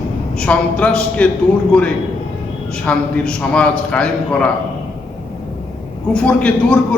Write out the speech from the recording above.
সন্ত্রাসকে দূর করে শান্তির সমাজ কায়েম করা, কুফরকে দূর করে।